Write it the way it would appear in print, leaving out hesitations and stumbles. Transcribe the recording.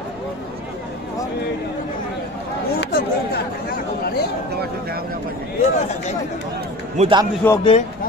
মুই দাম দিছু ওক দে।